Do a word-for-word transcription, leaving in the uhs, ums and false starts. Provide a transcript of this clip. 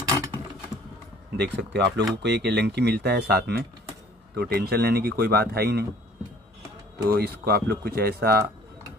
देख सकते हो आप लोगों को एक एलंकी मिलता है साथ में, तो टेंशन लेने की कोई बात है ही नहीं। तो इसको आप लोग कुछ ऐसा।